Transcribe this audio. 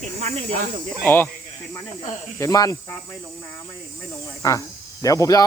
เห็นมันอย่างเดียวพี่สมคิด อ๋อ เห็นมันอย่างเดียว เห็นมัน ครับไม่ลงน้ำไม่ลงอะไร อ่ะเดี๋ยวผมจะ